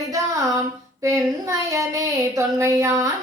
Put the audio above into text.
தாம் பெண்மையனே தொன்மையான்.